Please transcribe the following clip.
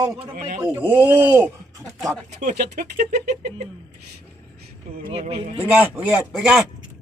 โอ้โห จัด จะทึก เป็นไงเป็นไงเป็นไง